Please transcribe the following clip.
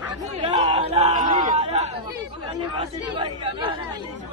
لا لا لا، خليه بس شوية.